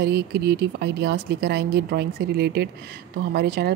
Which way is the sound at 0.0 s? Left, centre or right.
Right.